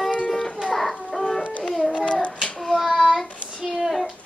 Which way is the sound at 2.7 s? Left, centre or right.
Centre.